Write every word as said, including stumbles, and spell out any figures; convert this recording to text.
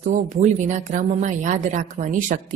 વસ્તુઓ ભૂલ વિના ક્રમમાં યાદ રાખવાની શક્તિ.